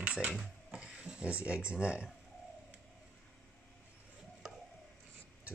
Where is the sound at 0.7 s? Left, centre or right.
Centre.